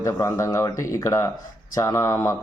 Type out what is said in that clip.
ప్రాంతం కాబట్టి ఇక్కడ చాలా మాకు.